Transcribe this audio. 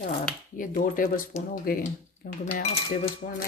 4, ये 2 table spoon हो गए हैं क्योंकि मैं half table spoon में।